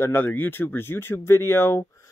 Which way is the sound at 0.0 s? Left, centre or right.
Left.